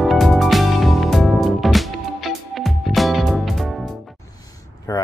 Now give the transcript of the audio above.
Here